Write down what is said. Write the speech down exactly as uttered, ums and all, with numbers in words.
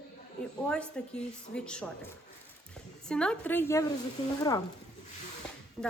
І ось такий світшотик. Ціна три євро за кілограм.